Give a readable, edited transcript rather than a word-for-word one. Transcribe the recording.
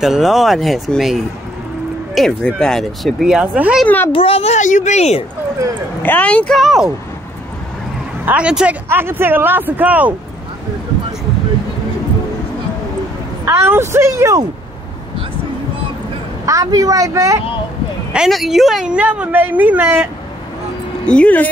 The Lord has made. Everybody should be out there. Hey, my brother, how you been? I ain't cold. I can take a lot of cold. I don't see you. I see you all the time. I'll be right back. And you ain't never made me mad. You.